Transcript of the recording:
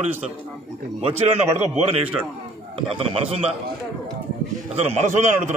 చేస్తారు? వచ్చిన పడుకో బోరని వేసినాడు. అతను మనసుందా? అతను మనసుందా అని అడుగుతున్నారు.